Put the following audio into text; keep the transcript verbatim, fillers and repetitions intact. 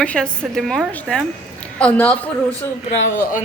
Ми зараз сидимо, ждемо. Она порушила правила.